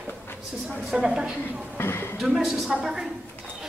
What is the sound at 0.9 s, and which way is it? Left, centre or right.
Speech, centre.